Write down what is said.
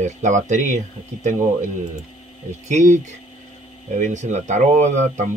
La batería. Aquí tengo el kick, viene siendo la tarola,